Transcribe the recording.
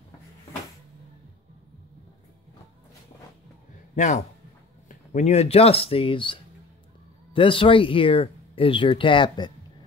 Now, when you adjust these, this right here is your tappet.